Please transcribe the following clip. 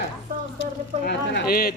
संसार. ए.